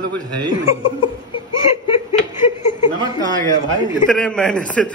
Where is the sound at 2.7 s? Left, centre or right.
Centre.